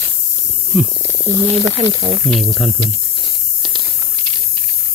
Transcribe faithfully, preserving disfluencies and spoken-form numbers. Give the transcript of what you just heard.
ไงบ่ทันเขา ไงบ่ทันเพิ่น